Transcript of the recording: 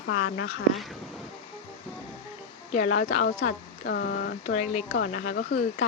ฟาร์มนะคะ เดี๋ยวเราจะเอาสัตว์ตัวเล็กๆก่อนนะคะ ก็คือไก่